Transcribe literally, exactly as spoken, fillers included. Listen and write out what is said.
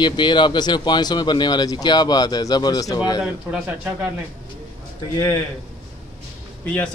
ये पेयर आपका सिर्फ पाँच सौ में बनने वाला है जी, क्या बात है, ज़बरदस्त हो गया। अगर थोड़ा सा अच्छा कर लें तो ये पी एस।